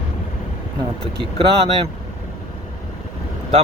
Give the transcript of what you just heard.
Ось такі крани. Там.